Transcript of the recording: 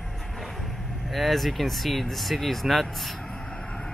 As you can see, the city is not